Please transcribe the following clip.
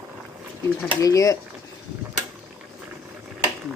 กินผักเยอะๆ